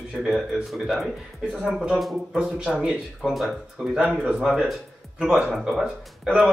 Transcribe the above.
Siebie z kobietami, więc na samym początku po prostu trzeba mieć kontakt z kobietami, rozmawiać, próbować randkować. Wiadomo,